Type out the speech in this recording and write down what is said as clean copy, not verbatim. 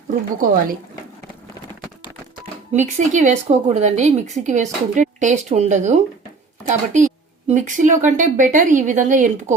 రుబ్బుకోవాలి. మిక్సీకి వేసుకోకూడదండి, మిక్సీకి వేసుకుంటే టేస్ట్ ఉండదు. కాబట్టి మిక్సీలో కంటే బెటర్ ఈ విధంగా ఎనుపుకో.